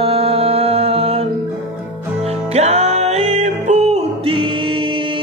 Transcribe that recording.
Kain putih.